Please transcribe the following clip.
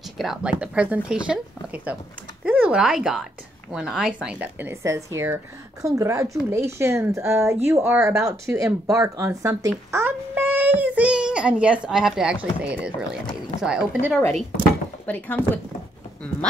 Check it out, like the presentation. Okay, so this is what I got when I signed up, and it says here, congratulations, you are about to embark on something amazing. And yes, I have to actually say it is really amazing. So I opened it already, but it comes with